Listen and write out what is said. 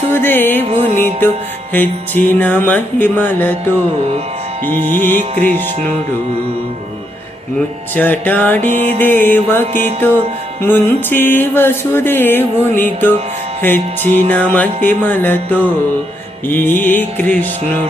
వసుదేవునితో హెచ్చిన మహిమలతో ఈ కృష్ణుడు. ముచ్చటాడి దేవకితో ముంచి వసుదేవునితో హెచ్చిన మహిమలతో ఈ కృష్ణుడు.